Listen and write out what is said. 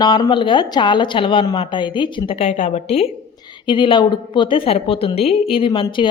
నార్మల్గా చాలా చలవ అనమాట ఇది చింతకాయ కాబట్టి. ఇది ఇలా ఉడికిపోతే సరిపోతుంది. ఇది మంచిగా.